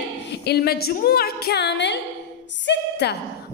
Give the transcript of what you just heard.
المجموع كامل 6.